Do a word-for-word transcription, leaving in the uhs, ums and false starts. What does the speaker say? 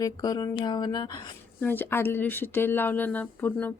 करून घ्यावं ना, म्हणजे आदल्या दिवशी तेल लावलं ना पूर्ण.